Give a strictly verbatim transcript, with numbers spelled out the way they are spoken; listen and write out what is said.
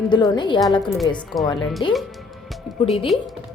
ఇందులోనే యాలకులు వేసుకోవాలండి. ఇప్పుడు ఇది.